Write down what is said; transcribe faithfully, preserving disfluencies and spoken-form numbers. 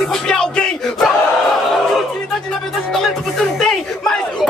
Copiar alguém. Pra utilidade, na verdade, talento você não tem. Mas.